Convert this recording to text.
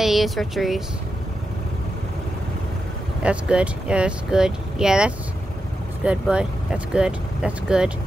Use for trees. That's good. Yeah, that's good. Yeah, that's good, boy. That's good. That's good.